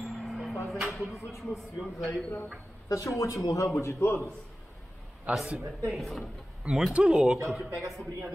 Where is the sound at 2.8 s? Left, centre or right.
Left.